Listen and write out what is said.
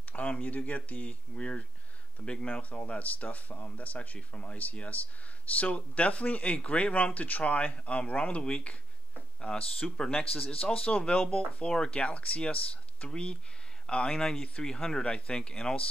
You do get the weird, the big mouth, all that stuff. That's actually from ICS. So definitely a great ROM to try. ROM of the week, SuperNexus. It's also available for Galaxy S3, i9300, I think, and also